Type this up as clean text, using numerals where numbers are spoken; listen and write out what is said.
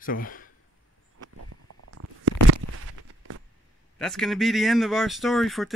So that's going to be the end of our story for today.